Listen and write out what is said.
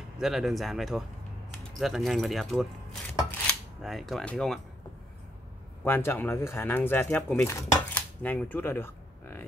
Rất là đơn giản vậy thôi, rất là nhanh và đẹp luôn. Đấy, các bạn thấy không ạ? Quan trọng là cái khả năng ra thép của mình, nhanh một chút là được. Đấy.